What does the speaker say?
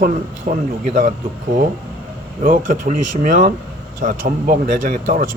손 여기다가 넣고 이렇게 돌리시면 자, 전복 내장이 떨어집니다.